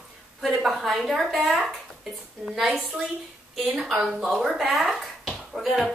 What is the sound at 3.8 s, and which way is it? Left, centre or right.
Speech, centre.